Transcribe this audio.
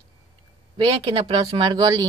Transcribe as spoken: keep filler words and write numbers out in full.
Vem aqui na próxima argolinha.